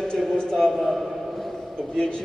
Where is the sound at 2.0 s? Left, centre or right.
Left.